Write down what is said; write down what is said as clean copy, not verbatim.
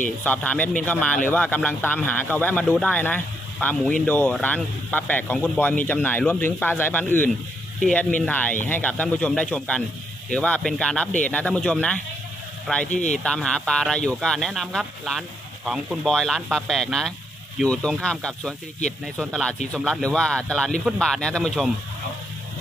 สอบถามแอดมินเข้ามาหรือว่ากำลังตามหาก็แวะมาดูได้นะปลาหมูอินโดร้านปลาแปลกของคุณบอยมีจำหน่ายรวมถึงปลาสายพันธุ์อื่นที่แอดมินถ่ายให้กับท่านผู้ชมได้ชมกันถือว่าเป็นการอัปเดตนะท่านผู้ชมนะ ใครที่ตามหาปลาอะไรอยู่ก็แนะนำครับร้านของคุณบอยร้านปลาแปลกนะอยู่ตรงข้ามกับสวนสิริกิติ์ในโซนตลาดศรีสมรัตน์หรือว่าตลาดริมฟุตบาทนะท่านผู้ชม